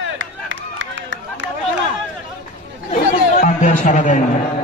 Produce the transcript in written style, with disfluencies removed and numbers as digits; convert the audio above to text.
Umpire সাড়া দেয়নি।